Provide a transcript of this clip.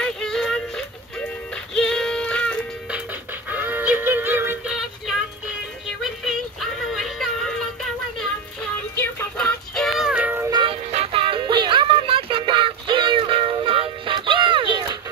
Hands. Yeah. You can do it, there's nothing to it. Sing Elmo a song that no one else can do, 'cause that's you. When Elmo likes about you. You.